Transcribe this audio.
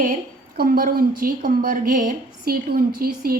कंबर उंची, कंबर घेर, सीट उंची, सीट.